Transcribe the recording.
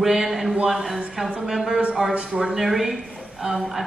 Ran and won as council members are extraordinary. I